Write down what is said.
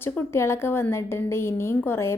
കുട്ടികളൊക്കെ വന്നിട്ടുണ്ട്. ഇനിയും കുറേ.